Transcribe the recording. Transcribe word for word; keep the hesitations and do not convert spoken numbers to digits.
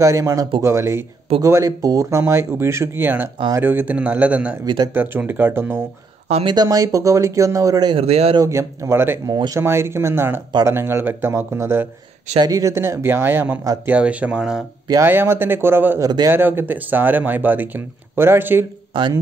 കാര്യമാണ് പുകവലി. പുകവലി പൂർണ്ണമായി ഉപേക്ഷിക്കുകയാണ് ആരോഗ്യത്തിന് നല്ലതെന്ന് വിദഗ്ധർ ചൂണ്ടിക്കാട്ടുന്നു. അമിതമായി പുകവലിക്കുന്നവരുടെ ഹൃദയാരോഗ്യം വളരെ മോശമായിരിക്കുമെന്നാണ് പഠനങ്ങൾ വ്യക്തമാക്കുന്നത്. ശരീരത്തിന് വ്യായാമം അത്യാവശ്യമാണ്. വ്യായാമത്തിൻ്റെ കുറവ് ഹൃദയാരോഗ്യത്തെ സാരമായി ബാധിക്കും. ഒരാഴ്ചയിൽ അഞ്ച്.